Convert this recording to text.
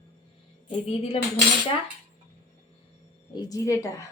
এই দিয়ে দিলাম ধনেটা, এই জিরেটা।